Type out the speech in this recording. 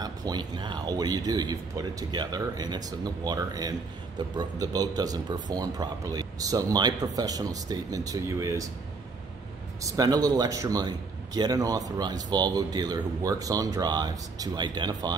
That point now, what do you do? You've put it together and it's in the water and the boat doesn't perform properly. So my professional statement to you is spend a little extra money, get an authorized Volvo dealer who works on drives to identify.